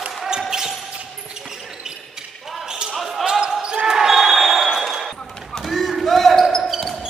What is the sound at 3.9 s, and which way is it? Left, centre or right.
Basketball bounce, centre.